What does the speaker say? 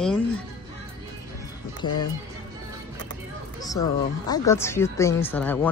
Okay, so I got a few things that I want.